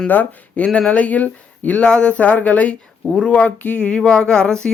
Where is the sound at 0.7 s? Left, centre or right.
Left.